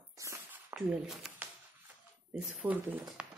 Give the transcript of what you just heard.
12. This full bead.